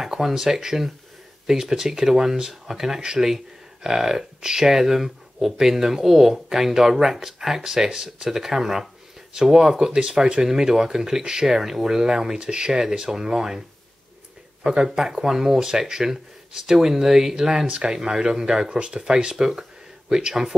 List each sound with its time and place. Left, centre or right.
0.0 s speech: centre